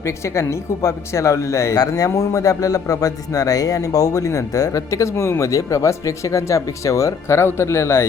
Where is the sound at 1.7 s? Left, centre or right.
Left.